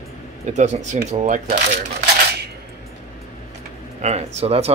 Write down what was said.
It doesn't seem to like that very much. All right, so that's how